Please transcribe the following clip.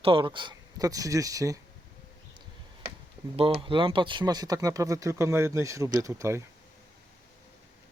Torx T30, bo lampa trzyma się tak naprawdę tylko na jednej śrubie tutaj.